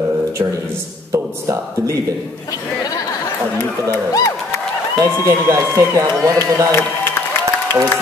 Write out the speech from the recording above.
Journey's Don't Stop Believin' on the ukulele. Thanks again, you guys. Take care. Have a wonderful night. And we'll see.